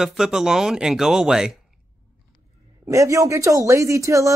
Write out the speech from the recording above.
The flip alone and go away. Man, if you don't get your lazy tail